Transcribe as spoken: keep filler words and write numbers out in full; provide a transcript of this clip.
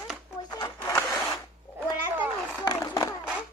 我先，我先，我来跟你说一句话，来。